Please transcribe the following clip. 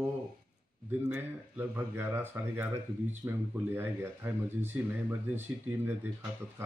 वो दिन में लगभग 11 साढ़े 11 के बीच में उनको ले आया गया था इमरजेंसी में। इमरजेंसी टीम ने देखा तत्काल।